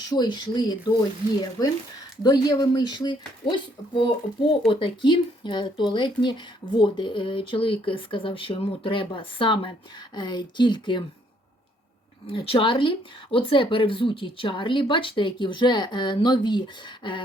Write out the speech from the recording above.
Що йшли до Єви? До Єви ми йшли ось по отакі туалетні води. Чоловік сказав, що йому треба саме тільки Чарлі. Оце перевзуті Чарлі, бачите, які вже нові.